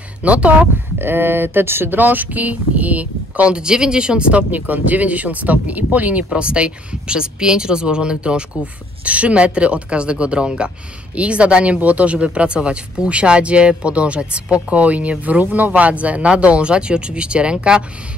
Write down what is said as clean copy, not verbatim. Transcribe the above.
No to te trzy drążki i kąt 90 stopni, kąt 90 stopni i po linii prostej przez 5 rozłożonych drążków 3 metry od każdego drąga. Ich zadaniem było to, żeby pracować w półsiadzie, podążać spokojnie, w równowadze, nadążać i oczywiście ręka.